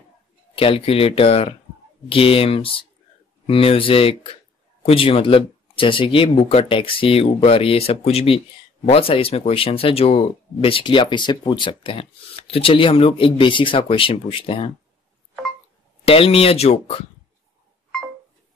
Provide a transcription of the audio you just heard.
Calculator, games, music, कुछ भी, मतलब जैसे कि बुक अ टैक्सी, ऊबर, ये सब कुछ भी, बहुत सारे इसमें क्वेश्चंस हैं जो बेसिकली आप इससे पूछ सकते हैं। तो चलिए हम लोग एक बेसिक सा क्वेश्चन पूछते हैं। Tell me a joke.